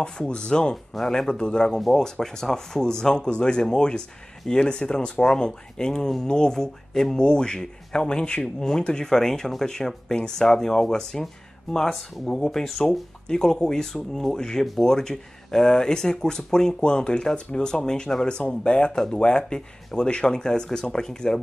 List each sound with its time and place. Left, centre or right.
0.3 s speech: centre